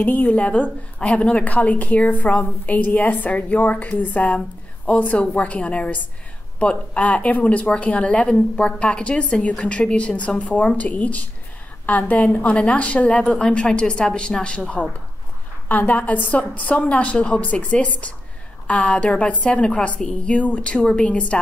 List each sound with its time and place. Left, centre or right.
0.0 s a woman's voice: left
15.7 s a woman's voice: left